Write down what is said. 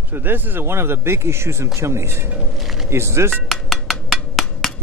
So this is one of the big issues in chimneys, is this.